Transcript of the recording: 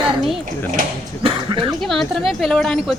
గారిని పెళ్లికి మాత్రమే పిలవడానికి.